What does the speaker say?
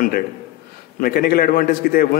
100. Mechanical advantage किती आहे?